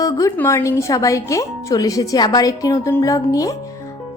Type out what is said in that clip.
Good morning সবাইকে, চলে এসেছি আবার একটি নতুন ব্লগ নিয়ে।